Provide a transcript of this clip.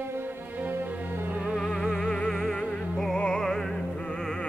Day by day.